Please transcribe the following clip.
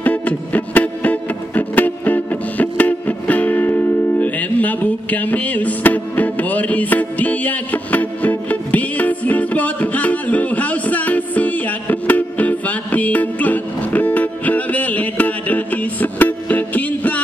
Ema buka meus, moris di'ak, bisnis boot halo ha'u sai siak, iha fatin kloot, ha'u labele dada iis, iha kintal.